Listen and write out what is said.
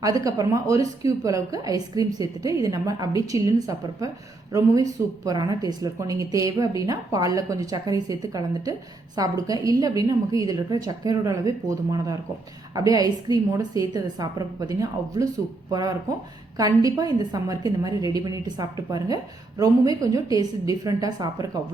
அதுக்கப்புறமா ஒரு ஸ்கியூப் அளவுக்கு ஐஸ்கிரீம் சேர்த்துட்டு இது நம்ம அப்படியே சில்லுன்னு சாப்பிட்றப்ப ரொம்பவே சூப்பரான டேஸ்ட்டில் இருக்கும். நீங்கள் தேவை அப்படின்னா பாலில் கொஞ்சம் சர்க்கரை சேர்த்து கலந்துட்டு சாப்பிடுங்க. இல்லை அப்படின்னா நமக்கு இதில் இருக்கிற சர்க்கரையோட அளவே போதுமானதாக இருக்கும். அப்படியே ஐஸ்கிரீமோடு சேர்த்து அதை சாப்பிட்றப்ப பார்த்தீங்கன்னா அவ்வளோ சூப்பராக இருக்கும். கண்டிப்பாக இந்த சம்மருக்கு இந்த மாதிரி ரெடி பண்ணிட்டு சாப்பிட்டு பாருங்கள். ரொம்பவுமே கொஞ்சம் டேஸ்ட் டிஃப்ரெண்ட்டாக சாப்பிட்றதுக்கு அவ்வளோ.